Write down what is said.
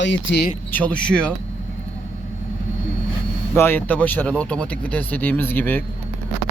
Gayet iyi çalışıyor. Gayet de başarılı. Otomatik vites dediğimiz gibi.